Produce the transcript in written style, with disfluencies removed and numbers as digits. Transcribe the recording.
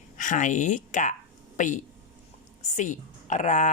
ไหกะปิ สิรา